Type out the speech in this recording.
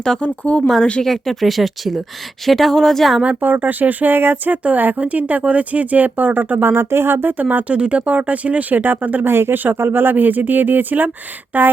তখন খুব মানসিক একটা প্রেশার ছিল। সেটা হলো যে আমার পরোটা শেষ হয়ে গেছে, তো এখন চিন্তা করেছি যে পরোটাটা বানাতেই হবে। তো মাত্র দুটো পরোটা ছিল, সেটা আপনাদের ভাইয়াকে সকালবেলা ভেজে দিয়ে দিয়েছিলাম। তাই।